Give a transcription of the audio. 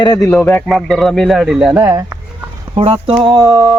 মেরে দিল ব্যাক মাত ধরা মিলা দিলে না ওরা তো।